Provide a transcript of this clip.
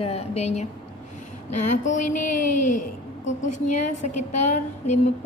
Banyak. Nah, aku ini kukusnya sekitar 50.